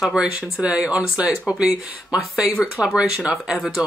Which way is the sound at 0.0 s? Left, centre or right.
Centre.